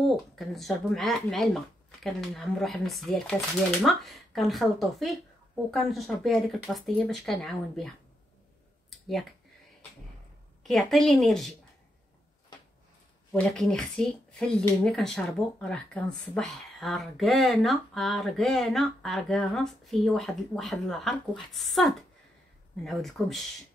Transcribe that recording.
كنشربو مع الماء، كنعمرو واحد النص ديال الكاس ديال الماء كنخلطو فيه وكنشرب بها هذيك الباستيه باش كنعاون بها، ياك كيعطي l'énergie. ولكن أختي في الليل ملي كنشربو راه كنصبح عرقانه عرقانه عرقانه، فيا واحد العرق واحد الصهد ما نعاود لكمش.